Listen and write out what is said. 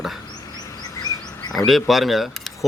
அப்படியே பாருங்கள்.